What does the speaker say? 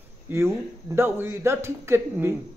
You, ndau i da thi ket mi.